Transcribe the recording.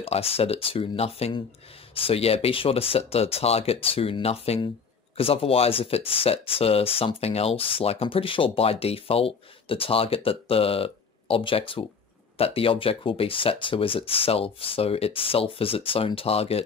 I set it to nothing. So yeah, be sure to set the target to nothing, because otherwise if it's set to something else, like I'm pretty sure by default the target that the object will be set to is itself, so itself is its own target.